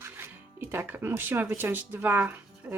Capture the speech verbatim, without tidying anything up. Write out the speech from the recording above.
I tak, musimy wyciąć dwa.